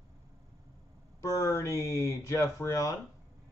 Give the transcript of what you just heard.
Bernie Geoffrion.